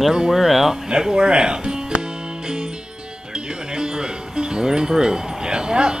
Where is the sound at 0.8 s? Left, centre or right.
Centre.